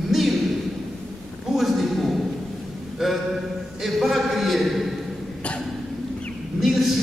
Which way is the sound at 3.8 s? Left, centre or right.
Centre.